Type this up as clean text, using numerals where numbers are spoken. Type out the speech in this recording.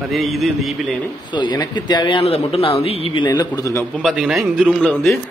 பார்த்தீங்கன்னா இது இந்த EB line. So எனக்கு தேவையானதை மட்டும் நான் வந்து இபி லைனில் கொடுத்துருக்கேன். இப்போ பார்த்தீங்கன்னா இந்த ரூமில் வந்து